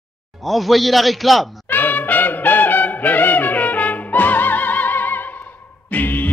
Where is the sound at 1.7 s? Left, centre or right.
Left.